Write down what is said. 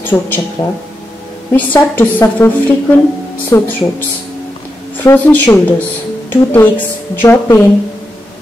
Throat chakra, we start to suffer frequent sore throats, frozen shoulders, toothaches, jaw pain.